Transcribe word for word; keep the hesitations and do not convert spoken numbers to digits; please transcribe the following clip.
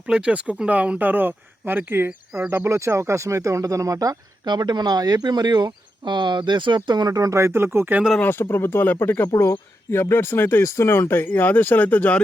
Apply చేసుకోకుండా ఉంటారో వారికి ఆ, డబ్బులు వచ్చే అవకాశం అయితే ఉండదన్నమాట. కాబట్టి మన ఏపీ మరియు ఆ, దేశవ్యాప్తంగా ఉన్నటువంటి రైతులకు కేంద్ర రాష్ట్ర ప్రభుత్వాలు ఎప్పటికప్పుడు ఈ అప్డేట్స్ని అయితే ఇస్తూనే ఉంటాయి. ఈ ఆదేశాలు అయితే జారీ.